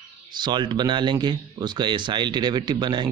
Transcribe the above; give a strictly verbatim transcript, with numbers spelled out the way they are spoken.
Salt बना लेंगे, उसका एसाइल डेरिवेटिव बनाएंगे।